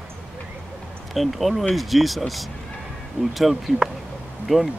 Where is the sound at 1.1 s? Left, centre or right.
Centre.